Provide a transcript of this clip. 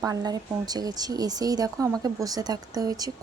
পার্লারে পৌঁছে গেছি। এসেই দেখো আমাকে বসে থাকতে হয়েছে।